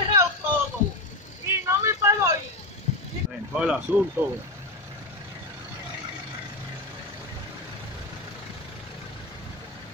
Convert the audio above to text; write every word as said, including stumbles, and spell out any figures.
Cerrado todo. Y no me puedo ir. Calentó el asunto.